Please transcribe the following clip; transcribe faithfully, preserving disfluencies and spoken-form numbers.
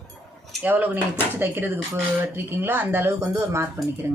எவ்வளோக்கு நீங்கள் பிடிச்சி தைக்கிறதுக்கு விட்டுருக்கீங்களோ அந்த அளவுக்கு வந்து ஒரு மார்க் பண்ணிக்கிறேங்க.